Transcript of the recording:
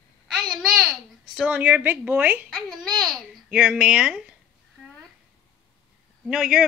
I'm the man. Stallone, you're a big boy. I'm the man. You're a man? Huh? No, you're